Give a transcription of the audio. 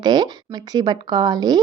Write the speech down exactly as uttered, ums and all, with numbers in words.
Mixie పట్టుకోవాలి.